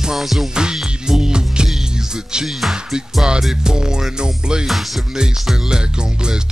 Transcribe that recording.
Pounds of weed, move keys of cheese. Big body foreign on blaze, 7/8 and lack on glass.